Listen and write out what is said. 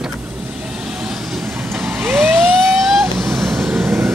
(no speech)